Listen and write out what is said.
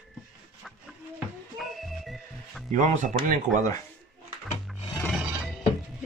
Y vamos a poner la incubadora.